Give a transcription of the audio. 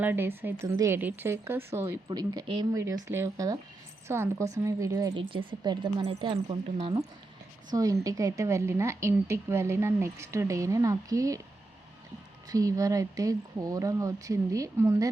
Days అవుతుంది edit చేయక. So ఇప్పుడు ఇంకా ఏం వీడియోస్ లేవు కదా, సో అందుకోసమే వీడియో ఎడిట్ చేసి పెడదామని అయితే అనుకుంటున్నాను. సో ఇంటికి అయితే వెళ్ళిన నెక్స్ట్ డేనే నాకు ఫీవర్ అయితే ఘోరంగా వచ్చింది. ముందే.